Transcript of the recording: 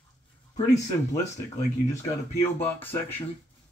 Pretty simplistic, like you just got a P.O. Box section.